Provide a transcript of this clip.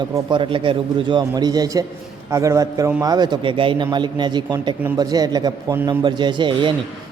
Proper એટલે કે રૂબરૂ જોવા મળી જાય છે. આગળ વાત કરવામાં આવે તો કે ગાયના માલિકના જે કોન્ટેક નંબર છે, એટલે કે ફોન નંબર જે છે એની.